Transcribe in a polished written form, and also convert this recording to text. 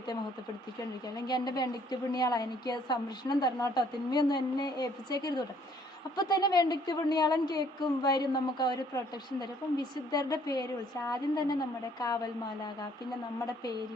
മഹത്വപ്പെടുത്തിക്കൊണ്ടിരിക്കുക. അല്ലെങ്കിൽ എന്റെ ബെനഡിക്റ്റ് പുണ്യാള എനിക്ക് സംരക്ഷണം തരണം കേട്ടോ, തിന്മയൊന്നും എന്നെ ഏൽപ്പിച്ചേക്കരുത് കേട്ടോ. അപ്പൊ തന്നെ ബെനഡിക്റ്റ് പുണ്യാളൻ കേൾക്കും, വരും, നമുക്ക് ആ ഒരു പ്രൊട്ടക്ഷൻ തരും. അപ്പം വിശുദ്ധരുടെ പേര് വിളിച്ച് ആദ്യം തന്നെ നമ്മുടെ കാവൽ മാലാഖ, പിന്നെ നമ്മുടെ പേര്.